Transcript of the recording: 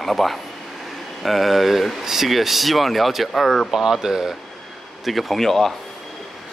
了吧。这个希望了解228的这个朋友啊。